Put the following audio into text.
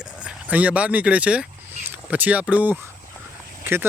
અહીંયા બહાર નીકળે છે. પછી આપણું ખેતર.